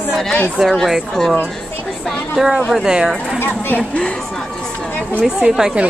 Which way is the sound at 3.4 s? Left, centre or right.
Left.